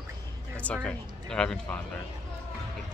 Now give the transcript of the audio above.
It's okay. They're having fun. They're